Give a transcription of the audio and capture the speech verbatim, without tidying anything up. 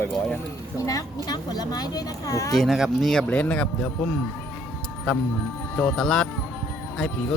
บ่อยๆอะ มีน้ำมีน้ำผลไม้ด้วยนะคะ โอเคนะครับนี่ครับเลนนะครับ เดี๋ยวผม ทำโจตลาด ไอปีก็